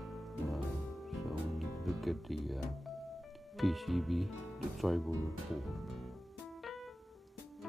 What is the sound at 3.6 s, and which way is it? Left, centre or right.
Speech, centre.